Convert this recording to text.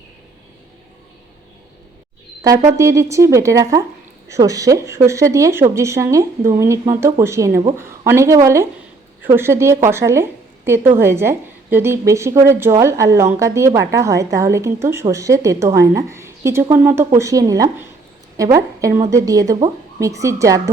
তারপর দিয়ে দিচ্ছি বেটে রাখা সর্ষে। সর্ষে দিয়ে সবজির সঙ্গে 2 মিনিট মতো কষিয়ে নেব। অনেকে বলে সর্ষে দিয়ে কষালে তেতো হয়ে যায়। যদি বেশি করে জল আর লঙ্কা দিয়ে বাটা হয় তাহলে কিন্তু সর্ষে তেতো হয় না। কিছুক্ষণ মতো কষিয়ে নিলাম। এবার এর মধ্যে দিয়ে দেবো মিক্সির জার।